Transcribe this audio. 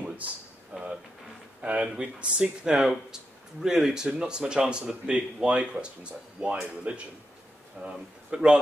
And we seek now really to not so much answer the big why questions, like why religion, but rather